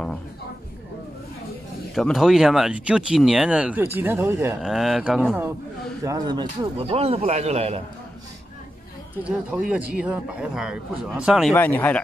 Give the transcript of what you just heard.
怎么头一天吧？就今年的。对，今年头一天。哎，刚刚。这样子没，这我多少年不来这来了。这是头一个集，上摆个摊儿，不指望。上礼拜你还在。